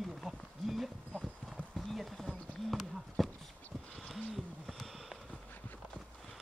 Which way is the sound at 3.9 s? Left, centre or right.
Centre.